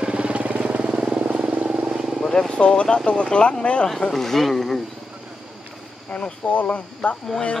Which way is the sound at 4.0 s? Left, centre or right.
Centre.